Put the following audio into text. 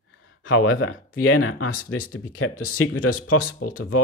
However, Vienna asked for this to be kept as secret as possible to